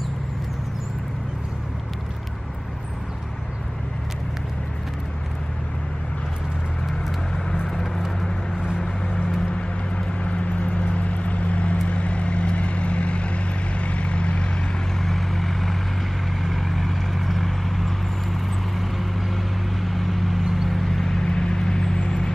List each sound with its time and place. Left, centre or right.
7.6 s vehicle: centre
9.5 s vehicle: left
15.0 s vehicle: centre
20.8 s vehicle: centre